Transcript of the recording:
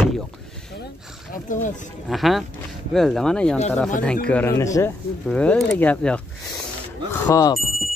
Yo'q. Avtomatik. Aha, bo'ldi, mana yon tarafidan ko'rinishi. Bo'ldi, gap yo'q. Xo'p.